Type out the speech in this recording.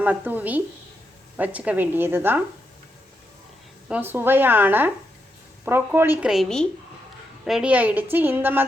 நம்ம தூவி வச்சுக்க வேண்டியது தான். சுவையான broccoli gravy ready ஆகிடுச்சு. இந்த மாதிரி.